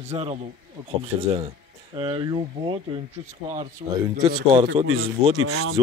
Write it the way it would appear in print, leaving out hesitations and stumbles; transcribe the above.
Хәыԥхьаӡаралоуп. Хәыԥхьаӡара. Иубоит, аҩн ҿыцқәа ҟарҵоит. Аҩн ҿыцқәа ҟарҵоит, избоит, иԥшӡоуп.